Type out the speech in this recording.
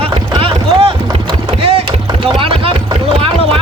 อ่ะโอ้ เอ๊ะระวังนะครับ ระวังระวัง